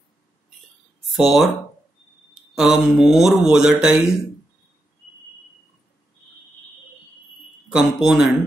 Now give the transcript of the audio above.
For a more volatile component.